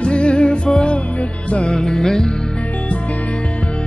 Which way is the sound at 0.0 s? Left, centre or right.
Left.